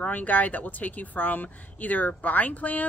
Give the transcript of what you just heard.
Growing guide that will take you from either buying plants